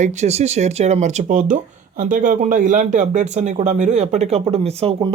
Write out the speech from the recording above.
Like చేసి share చేయడం మర్చిపోవద్దు. అంతేకాకుండా ఇలాంటి అప్డేట్స్ అన్ని కూడా మీరు ఎప్పటికప్పుడు మిస్ అవ్వకుండా.